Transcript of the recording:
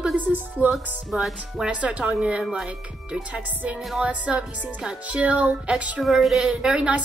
Because his looks, but when I start talking to him, like through texting and all that stuff, he seems kind of chill, extroverted, very nice.